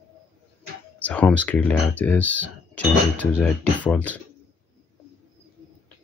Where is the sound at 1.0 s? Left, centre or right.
Centre.